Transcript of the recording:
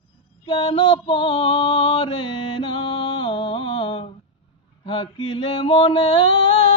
কেন পড়ে না, থাকিলে মনে।